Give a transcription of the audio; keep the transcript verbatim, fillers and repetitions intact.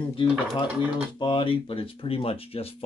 Do the Hot Wheels body, but it's pretty much just